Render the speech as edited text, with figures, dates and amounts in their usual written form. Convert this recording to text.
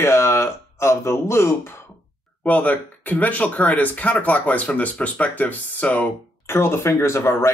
Of the loop, well, the conventional current is counterclockwise from this perspective, so curl the fingers of our right